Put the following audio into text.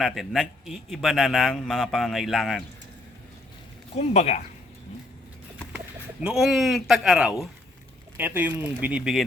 Natin, nag-iiba na ng mga pangangailangan. Kumbaga, noong tag-araw, ito yung binibigay.